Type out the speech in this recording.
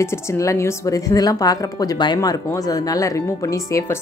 வெடிச்சிருச்சுன்னுலாம் news வருது. இதெல்லாம் பார்க்குறப்ப கொஞ்சம் பயமாக இருக்கும். ஸோ அதனால ரிமூவ் பண்ணி சேஃபர்.